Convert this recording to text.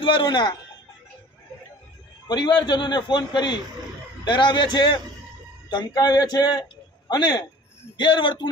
ઉમેદવારોના પરિવારજનોને ફોન કરી ડરાવે છે, ધમકાવે છે અને ગેરવર્તણૂક.